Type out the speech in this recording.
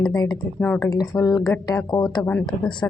ಹಿಡಿತೈತಿ ನೋಡ್ರಿ. ಇಲ್ಲಿ ಫುಲ್ ಗಟ್ಟಿ ಆಕೋತ ಬಂತದ.